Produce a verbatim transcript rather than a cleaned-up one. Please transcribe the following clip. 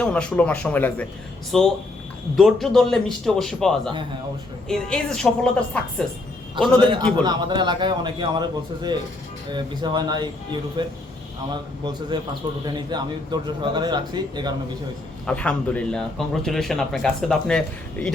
ওনার ষোলো মাস সময় লাগছে। সো ধৈর্য ধরলে মিষ্টি অবশ্যই পাওয়া যায়। হ্যাঁ হ্যাঁ অবশ্যই। এই এই যে সফলতার সাকসেস, অন্যদেরকে কি বলবেন? আসলে আমাদের এলাকায় অনেকে আমার বলছে যে ভিসা হয় না ইউরোপের, আমার বলছে যে পাসপোর্ট উঠে নিতে, আমি ধৈর্য সহকারে রাখছি, এই কারণে বিষয় হয়েছে। আলহামদুলিল্লাহ, কংগ্রেচুলেশন আপনাকে। আজকে তো আপনি।